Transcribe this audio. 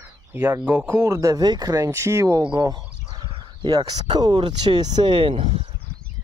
Jak go kurde wykręciło go. Jak skurczy syn.